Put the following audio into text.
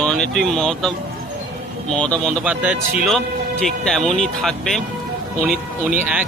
জননেত্রী মমতা বন্দ্যোপাধ্যায় ছিল, ঠিক তেমনই থাকবে। উনি এক।